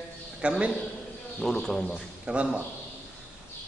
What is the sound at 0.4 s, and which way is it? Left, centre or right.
Speech, right.